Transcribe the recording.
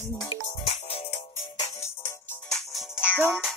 Jump.